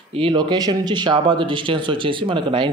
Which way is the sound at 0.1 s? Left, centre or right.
Right.